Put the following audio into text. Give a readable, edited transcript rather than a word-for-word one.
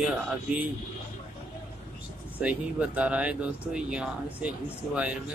अभी सही बता रहा है दोस्तों, यहाँ से इस वायर में।